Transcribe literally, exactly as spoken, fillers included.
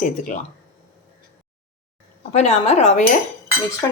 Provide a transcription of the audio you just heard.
சேர்த்துக்கலாம். அப்போ நாம் ரவையை மிக்ஸ் பண்ணி.